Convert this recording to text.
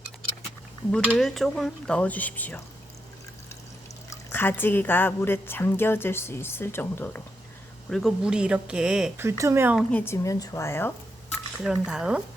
물을 조금 넣어 주십시오. 가지가 물에 잠겨질 수 있을 정도로. 그리고 물이 이렇게 불투명해지면 좋아요. 그런 다음